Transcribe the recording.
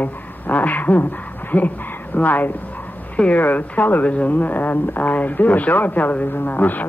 My fear of television, and I do adore television.